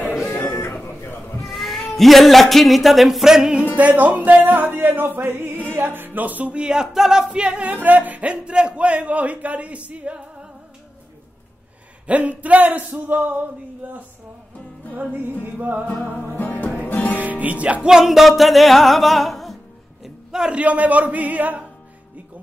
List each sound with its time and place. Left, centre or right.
0.5 s a sound: left
1.4 s speech: centre
3.7 s music: right
7.7 s music: right
8.3 s music: right
12.1 s music: right
15.0 s music: right
15.9 s music: left
17.2 s music: right
17.8 s music: centre
20.0 s music: centre
20.5 s music: right